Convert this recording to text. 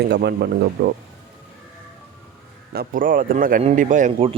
Comment பண்ணுங்கள் bro. நான் புறா வளர்த்தோம்னா கண்டிப்பாக என் கூட்டில்.